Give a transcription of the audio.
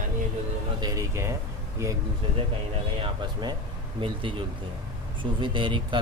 यानी ये जो दोनों तहरीकें हैं ये एक दूसरे से कहीं ना कहीं आपस में मिलती जुलती हैं। सूफ़ी तहरीक का।